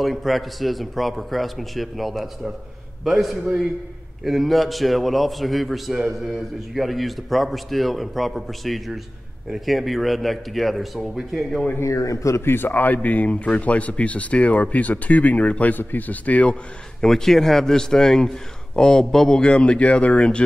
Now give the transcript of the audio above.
Welding practices and proper craftsmanship and all that stuff. Basically, in a nutshell, what Officer Hoover says is you got to use the proper steel and proper procedures, and it can't be redneck together. So we can't go in here and put a piece of I-beam to replace a piece of steel or a piece of tubing to replace a piece of steel, and we can't have this thing all bubblegum together and just